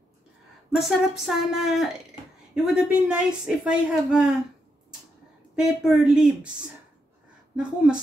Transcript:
Masarap sana. It would have been nice if I have a pepper leaves. Naku, mas